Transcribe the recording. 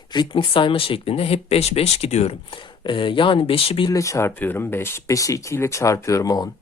Ritmik sayma şeklinde hep 5 5 gidiyorum. Yani 5'i 1 ile çarpıyorum 5, 5'i 2 ile çarpıyorum 10.